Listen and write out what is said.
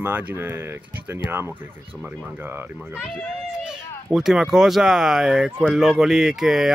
Immagine che ci teniamo, che insomma rimanga così. Ultima cosa è quel logo lì che